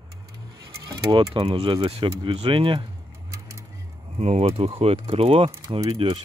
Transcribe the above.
Вот он уже засек движение. Ну вот выходит крыло. Но видео.